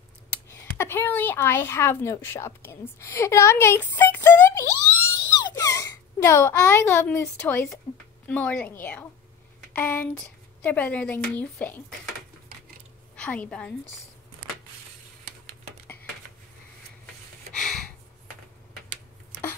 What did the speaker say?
Apparently, I have no Shopkins, and I'm getting 6 of them each! No, I love Moose Toys more than you. And they're better than you think. Honey buns.